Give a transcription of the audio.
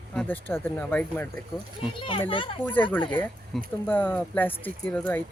ಆದಷ್ಟು ಅದನ್ನು ಅವಾಯ್ಡ್ ಮಾಡಬೇಕು. ಆಮೇಲೆ ಪೂಜೆಗಳಿಗೆ ತುಂಬ ಪ್ಲಾಸ್ಟಿಕ್ ಇರೋದು.